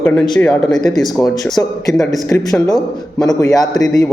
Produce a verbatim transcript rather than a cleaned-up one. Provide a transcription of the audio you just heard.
ఇక్కడ నుంచి ఆటోనైతే తీసుకోవచ్చు. సో కింద డిస్క్రిప్షన్లో మనకు యాత్రిది.